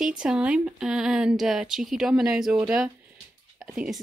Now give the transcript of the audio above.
Tea time and cheeky Domino's order. I think this